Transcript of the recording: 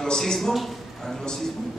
Anglicismo.